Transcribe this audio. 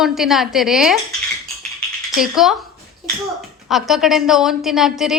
Own ತಿನ್ನತ್ತೀರಿ ಚಿಕ್ಕು? ಅಕ್ಕ ಕಡೆಯಿಂದ own ತಿನ್ನತ್ತೀರಿ?